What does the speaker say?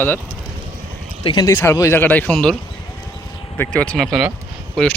বাজার। তো এখান থেকে ছাড়বো, এই জায়গাটাই সুন্দর, দেখতে পাচ্ছেন আপনারা। পরিবেশটা।